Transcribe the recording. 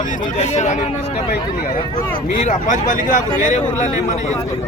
Disturb అవుతుంది కదా. మీరు అప్పాజిపల్లికి రాకు, వేరే ఊర్లలో ఏమైనా చేసుకోండి.